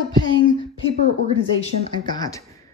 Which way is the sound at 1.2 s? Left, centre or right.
Centre.